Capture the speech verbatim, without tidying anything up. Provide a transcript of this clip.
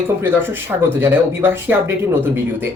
আলাইকুম প্রিয় দর্শক, স্বাগত জানাই অভিবাসী আপডেটের নতুন ভিডিওতে।